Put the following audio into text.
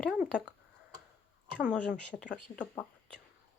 Прям так. Що можемо ще трохи додати.